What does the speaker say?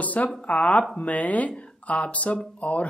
सब आप, मैं, आप सब और।